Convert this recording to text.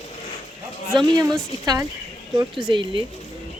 Zamiyamız ithal 450.